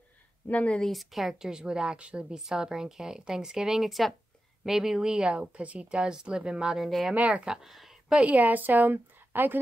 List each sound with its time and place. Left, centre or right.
0.5 s speech: left
0.9 s speech: centre
1.5 s a woman's voice: centre
6.8 s speech: centre
7.2 s speech: right
7.4 s speech: centre
8.3 s a woman's voice: right